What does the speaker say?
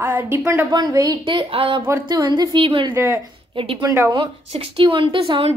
Depend upon weight, அதை பொறுத்து வந்து ஃபீமேல் டிபெண்ட் ஆகும். 61 to 70.